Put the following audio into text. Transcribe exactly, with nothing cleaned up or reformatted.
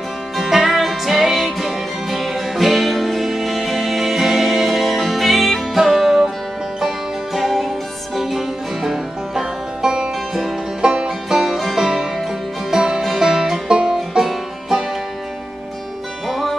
I'm taking you in before you pass me by. One.